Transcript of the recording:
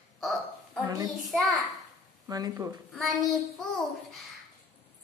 Odisha, Manipur. Manipur.